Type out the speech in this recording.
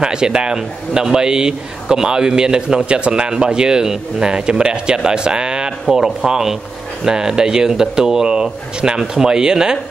ៈជាដើម ដើម្បីកុំឲ្យវាមាននៅក្នុងចិត្តសន្តានរបស់យើងណា ជំរះចិត្តឲ្យស្អាតផូរផង់ណា ដែលយើងទទួលឆ្នាំថ្មីណា។